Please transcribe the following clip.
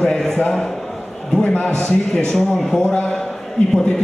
Due massi che sono ancora ipoteticamente.